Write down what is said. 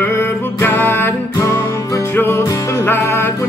Word will guide and comfort you, the light.